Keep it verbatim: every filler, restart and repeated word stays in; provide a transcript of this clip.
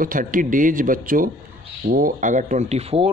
तो thirty days बच्चों वो अगर ट्वेंटी फोर।